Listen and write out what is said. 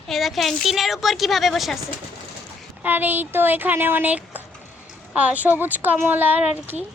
এই দেখেন টিনের উপর কিভাবে বসে আছে। আর এই তো এখানে অনেক সবুজ কমলার আর কি।